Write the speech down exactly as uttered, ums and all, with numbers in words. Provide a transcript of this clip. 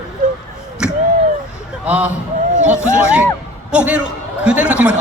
아, 어, 두준 씨 어? 그대로 그대로 잠깐만요.